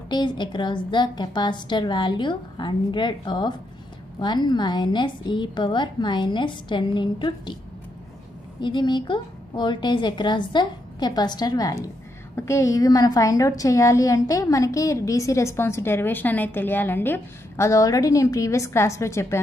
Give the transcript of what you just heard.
Voltage across the capacitor value 100 of 1 minus e power minus 10 into t. ఇది మీకు voltage across the capacitor value. Okay, ఇవి మనం find out చేయాలి అంటే మనకి DC response derivation అనేది తెలియాలండి. అది ఆల్రెడీ నేను ప్రీవియస్ క్లాస్లో చెప్పాను.